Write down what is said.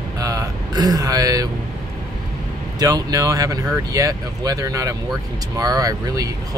I don't know, I haven't heard yet of whether or not I'm working tomorrow. I really